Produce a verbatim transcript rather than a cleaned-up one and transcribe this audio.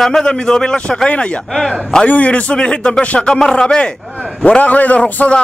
Qaramada Midoobay la shaqaynaya ayuu yidhi subaxii dambe shaqo ma rabee, waraaqdayda ruqsada.